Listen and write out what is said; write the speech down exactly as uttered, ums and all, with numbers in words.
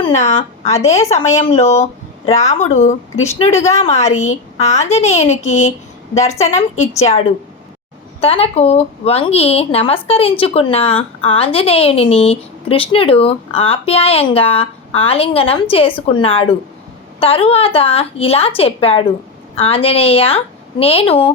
ఉన్న అదే సమయంలో రాముడు కృష్ణుడుగా మారి ఆంజనేయునికి దర్శనం ఇచ్చాడు. తనకు వంగి నమస్కరించుకున్న ఆంజనేయునిని కృష్ణుడు ఆప్యాయంగా ఆలింగనం చేసుకున్నాడు. తరువాత ఇలా చెప్పాడు. ఆంజనేయా! నేను.